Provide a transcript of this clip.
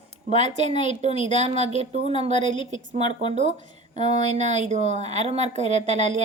Ball ಚೈನ್ನ ಇಟ್ಟು ನಿಧಾನವಾಗಿ 2 ನಂಬರಲ್ಲಿ fix ಮಾಡಿಕೊಂಡು, ಇನ್ನು ಇದು ಆರೋ ಮಾರ್ಕ್ ಇರುತ್ತಲ್ಲ ಅಲ್ಲಿ.